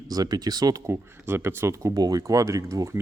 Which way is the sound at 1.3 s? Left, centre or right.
Right.